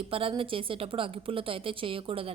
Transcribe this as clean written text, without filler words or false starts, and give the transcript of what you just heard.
దీపారాధన చేసేటప్పుడు అగ్గిపుల్లతో అయితే చేయకూడదు.